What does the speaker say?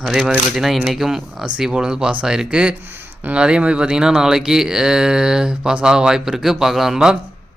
அதே மாதிரி பார்த்திங்கன்னா இன்றைக்கும் சி போர்டு வந்து பாஸ் ஆகிருக்கு. அதே மாதிரி பார்த்திங்கன்னா நாளைக்கு பாஸ் ஆக வாய்ப்பு இருக்குது, பார்க்கலாம் நண்பா.